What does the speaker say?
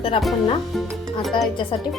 तर आपण ना आता याच्यासाठी.